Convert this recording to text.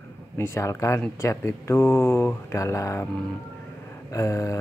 Misalkan cat itu dalam